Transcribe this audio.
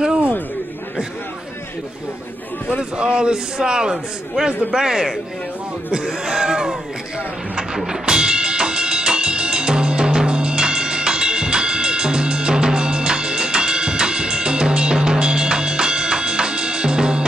Tune. What is all this silence? Where's the band?